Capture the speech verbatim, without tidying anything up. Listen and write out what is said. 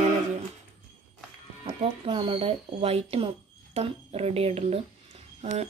ചെയ്യണം. അപ്പോൾ ഇപ്പോൾ നമ്മളുടെ വൈറ്റ് മൊത്തം റെഡി ആയിട്ടുണ്ട്.